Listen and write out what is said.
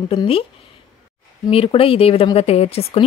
ఉంటుంది. మీరు కూడా ఇదే విధంగా తయారు చేసుకుని.